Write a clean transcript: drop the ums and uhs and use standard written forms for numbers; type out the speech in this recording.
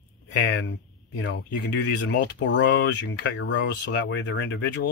And you know, you can do these in multiple rows. You can cut your rows so that way they're individual.